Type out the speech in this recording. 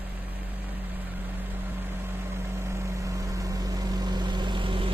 (no speech)